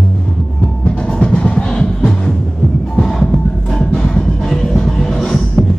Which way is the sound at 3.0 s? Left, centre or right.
Centre.